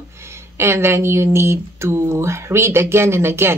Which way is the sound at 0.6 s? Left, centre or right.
Right.